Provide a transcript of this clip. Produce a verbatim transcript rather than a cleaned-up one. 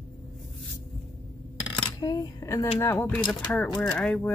Okay, and then that will be the part where I will